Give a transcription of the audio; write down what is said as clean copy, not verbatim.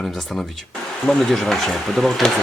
Zastanowić. Mam nadzieję, że Wam się podobał ten.